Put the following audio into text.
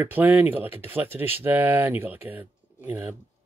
Plain. You've got like a deflector dish there, and you've got like a, you know,